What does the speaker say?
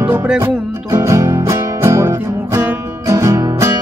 Pregunto por ti, mujer.